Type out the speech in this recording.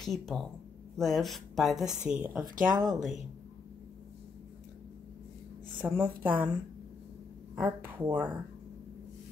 People live by the Sea of Galilee. Some of them are poor.